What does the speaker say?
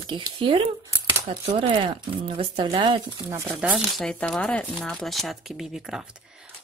Фирм, которые выставляют на продажу свои товары на площадке Beebeecraft.